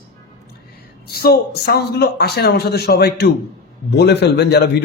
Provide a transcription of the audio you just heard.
So সাউন্ডসগুলো আসেন আমার সাথে সবাই একটু বলে ফেলবেন যারা ভিডিও।